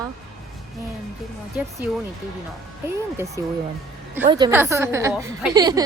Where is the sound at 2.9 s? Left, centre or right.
Centre.